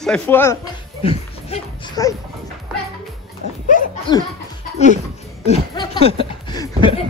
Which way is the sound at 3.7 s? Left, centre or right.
Left.